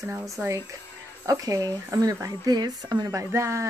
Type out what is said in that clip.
And I was like, okay, I'm gonna buy this, I'm gonna buy that.